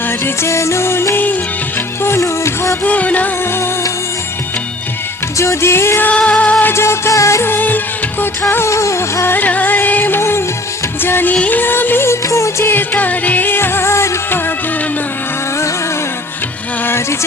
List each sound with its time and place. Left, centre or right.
0.4 s music: left
2.8 s music: left
5.4 s music: left
6.1 s music: centre
6.7 s music of bollywood: left
8.2 s music: left
8.7 s music: left
11.0 s music of bollywood: left
12.7 s music: left
16.8 s music: left